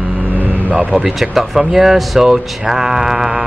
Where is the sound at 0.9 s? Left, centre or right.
Centre.